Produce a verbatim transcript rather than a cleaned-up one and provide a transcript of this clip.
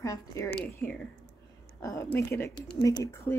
Craft area here. Uh, make it a, make it clear.